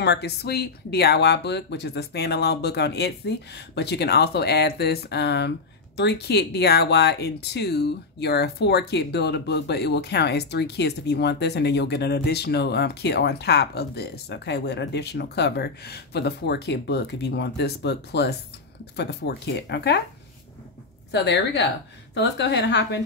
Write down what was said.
Market Sweep DIY book, which is a standalone book on Etsy, but you can also add this 3-kit DIY into your 4-kit build-a book, but it will count as 3 kits if you want this, and then you'll get an additional kit on top of this, okay, with additional cover for the 4-kit book if you want this book plus for the 4-kit, okay? So there we go. So let's go ahead and hop into